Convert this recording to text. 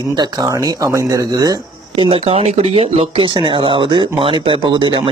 இந்த காணி அமைந்திருக்குது. இந்த காணிக்குரிய லொக்கேஷன், அதாவது மானிப்பாய் பகுதியில்.